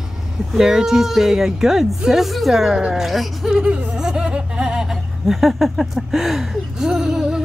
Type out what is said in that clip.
Verity's being a good sister.